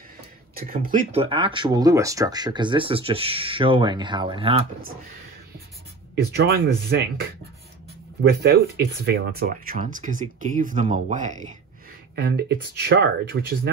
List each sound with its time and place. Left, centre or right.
0.6 s speech: right
6.3 s speech: right